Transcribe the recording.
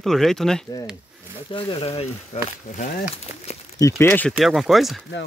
Pelo jeito, né? Tem. Tem bastante rã aí. Rã. E peixe, tem alguma coisa? Não.